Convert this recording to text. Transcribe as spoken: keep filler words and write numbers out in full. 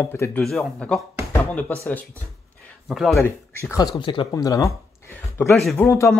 Peut-être deux heures, hein, d'accord? Avant de passer à la suite. Donc là, regardez, j'écrase comme ça avec la paume de la main. Donc là, j'ai volontairement